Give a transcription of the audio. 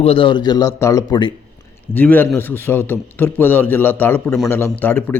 గోదావరి జిల్లా తాళ్లపూడి జీవీఆర్ న్యూస్కు స్వాగతం. తూర్పుగోదావరి జిల్లా తాళ్లపూడి మండలం తాడిపూడి.